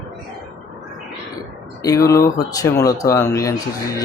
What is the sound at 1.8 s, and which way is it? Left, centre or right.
Speech, centre.